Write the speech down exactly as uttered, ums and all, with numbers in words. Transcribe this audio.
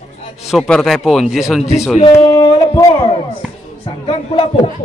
Super Typhoon, Jason Jason. Boards. Sanggang Kulapo.